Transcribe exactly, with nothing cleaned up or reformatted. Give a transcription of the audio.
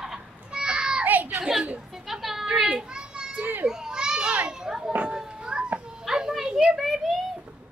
Hey, don't do. Three, two, one. I'm right here, baby.